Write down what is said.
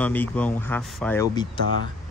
Meu amigão Rafael Bittar.